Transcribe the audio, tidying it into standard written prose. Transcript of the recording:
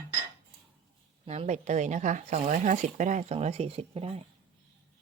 น้ำใบเตยนะคะ250ก็ได้240ก็ได้